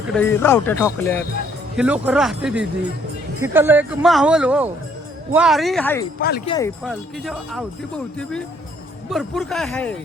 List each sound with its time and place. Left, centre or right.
0.1 s speech: centre
6.1 s speech: left
6.5 s speech: centre